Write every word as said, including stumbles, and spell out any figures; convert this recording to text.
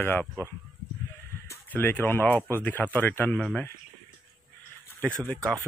लगा आपको। चलिए एक राउंड वापस दिखाता हूँ रिटर्न में मैं। देख सकते काफ़ी।